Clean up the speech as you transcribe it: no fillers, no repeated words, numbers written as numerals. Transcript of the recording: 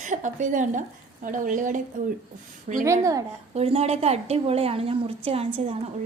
അപ്പോൾ ഇത് കണ്ടോ, അവിടെ ഉള്ളിവട, ഉഴുന്നുവടയൊക്കെ അടിപൊളിയാണ്. ഞാൻ മുറിച്ച് കാണിച്ചതാണ്.